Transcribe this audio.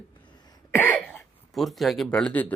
ಪೂರ್ತಿಯಾಗಿ ಬೆಳೆದಿದ್ದರು.